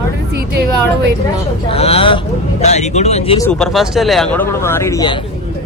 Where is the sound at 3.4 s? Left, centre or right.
Centre.